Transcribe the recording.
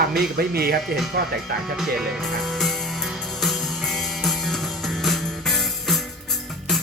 มีกับไม่มีครับจะเห็นข้อแตกต่างชัดเจนเลยนะครับ